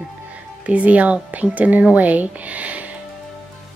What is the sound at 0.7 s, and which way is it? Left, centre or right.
Speech, right.